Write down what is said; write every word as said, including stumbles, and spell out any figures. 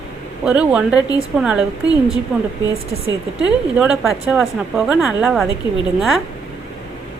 ஒரு ஒன்றரை டீஸ்பூன் அளவுக்கு இஞ்சி பூண்டு பேஸ்ட்டு சேர்த்துட்டு இதோட பச்சை வாசனை போக நல்லா வதக்கி விடுங்க.